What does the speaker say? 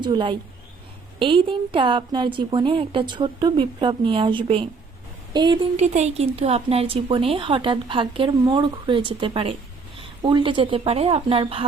জুলাই। এই দিনটা আপনার জীবনে একটা ছোট্ট বিপ্লব নিয়ে আসবে। এই দিনটিতেই কিন্তু আপনার জীবনে হঠাৎ ভাগ্যের মোড় ঘুরে যেতে পারে, উল্টে যেতে পারে আপনার।